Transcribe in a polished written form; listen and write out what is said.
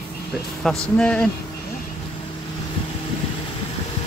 Bit fascinating.